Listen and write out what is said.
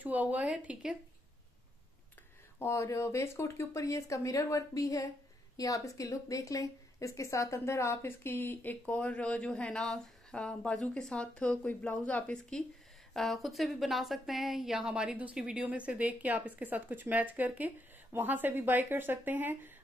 हुआ हुआ है, ठीक है। और वेस्ट कोट के ऊपर ये इसका मिरर वर्क भी है, ये आप इसकी लुक देख लें। इसके साथ अंदर आप इसकी एक और जो है ना बाजू के साथ कोई ब्लाउज आप इसकी खुद से भी बना सकते हैं, या हमारी दूसरी वीडियो में से देख के आप इसके साथ कुछ मैच करके वहां से भी बाय कर सकते हैं।